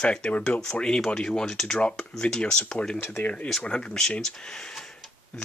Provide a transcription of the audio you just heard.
Fact, they were built for anybody who wanted to drop video support into their S100 machines.